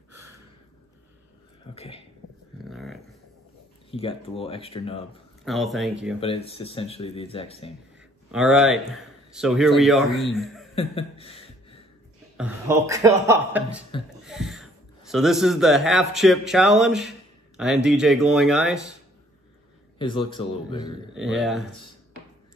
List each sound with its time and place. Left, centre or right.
2.7 s dog: centre
3.9 s speech: centre
5.4 s a man's voice: centre
6.1 s speech: centre
8.3 s a man's voice: centre
10.7 s a sound: centre
12.4 s a man's voice: centre
20.0 s speech: centre
21.2 s a man's voice: centre